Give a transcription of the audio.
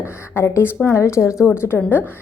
അര ടീസ്പൂൺ അളവിൽ ചേർത്ത് കൊടുത്തിട്ടുണ്ട്.